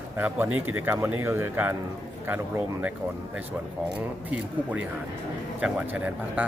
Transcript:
นะครับวันนี้กิจกรรมวันนี้ก็คือการอบรมในส่วนของทีมผู้บริหารจังหวัดชายแดนภาคใต้